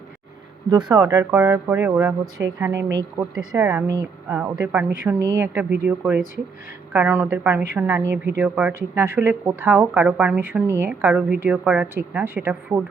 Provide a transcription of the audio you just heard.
Dosa order করার পরে ওরা হচ্ছে এখানে মেক করতেছে, আর আমি ওদের পারমিশন নিয়েই একটা ভিডিও করেছি, কারণ ওদের পারমিশন না নিয়ে ভিডিও করা ঠিক না। আসলে কোথাও কারো পারমিশন নিয়ে কারো ভিডিও করা ঠিক না, সেটা ফুড।